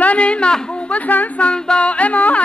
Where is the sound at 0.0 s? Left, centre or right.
Left.